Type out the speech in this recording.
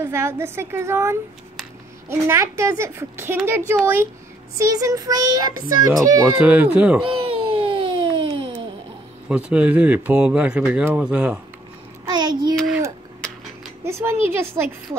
Without the stickers on. And that does it for Kinder Joy Season 3, Episode 2. What did I do? Yeah. What did I do? You pull it back and go? What the hell? Oh yeah, you... This one you just like flip.